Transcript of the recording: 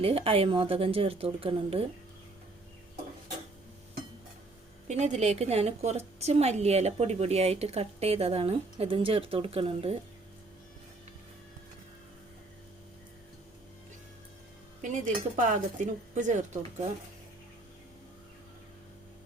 അയമോദകം ചേർത്ത് കൊടുക്കുന്നുണ്ട്. പിന്നെ ഇതിലേക്ക് ഞാൻ കുറച്ച് മല്ലിയില പൊടി പൊടിയായിട്ട് കട്ട് ചെയ്തതാണ്, ഇതും ചേർത്ത് കൊടുക്കുന്നുണ്ട്. പിന്നെ ഇതിലേക്ക് പാകത്തിന് ഉപ്പ് ചേർത്ത് കൊടുക്കുക.